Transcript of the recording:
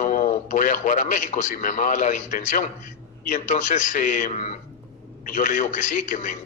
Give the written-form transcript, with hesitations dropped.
voy a jugar a México, si me llamaba la intención. Y entonces yo le digo que sí, que me